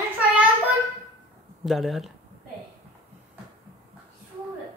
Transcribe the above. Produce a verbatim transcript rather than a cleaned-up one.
Triangle. Dale, dale.